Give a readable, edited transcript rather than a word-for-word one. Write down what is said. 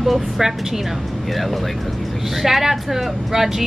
Frappuccino. Yeah, that look like cookies and cream. Shout out to Rajiv.